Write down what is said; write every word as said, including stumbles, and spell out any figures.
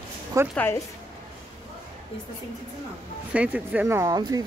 Quanto tá esse? Esse tá cento e dezenove. cento e dezenove.